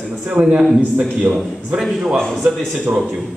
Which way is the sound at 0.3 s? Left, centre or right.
Right.